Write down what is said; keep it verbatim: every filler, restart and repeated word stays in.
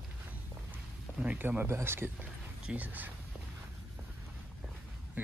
All right, got my basket. Jesus.